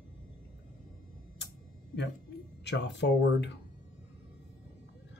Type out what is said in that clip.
Yep, jaw forward.